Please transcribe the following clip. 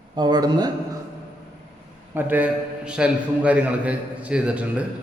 അവിടുന്ന് മറ്റേ ഷെൽഫും കാര്യങ്ങളൊക്കെ ചെയ്തിട്ടുണ്ട്.